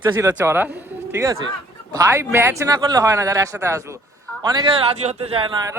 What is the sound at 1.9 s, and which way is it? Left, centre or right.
Speech, centre.